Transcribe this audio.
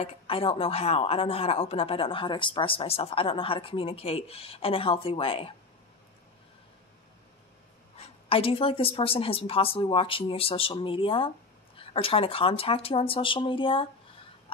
I don't know how. I don't know how to open up. I don't know how to express myself. I don't know how to communicate in a healthy way. I do feel like this person has been possibly watching your social media or trying to contact you on social media.